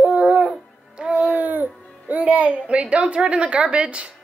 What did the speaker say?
Wait, don't throw it in the garbage.